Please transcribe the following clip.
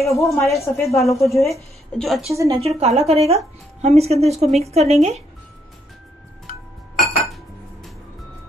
वो हमारे सफ़ेद बालों को जो है जो अच्छे से नेचुरल काला करेगा। हम इसके अंदर इसको मिक्स कर लेंगे।